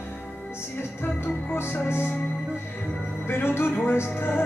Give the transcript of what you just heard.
Si están tus cosas, pero tú no estás.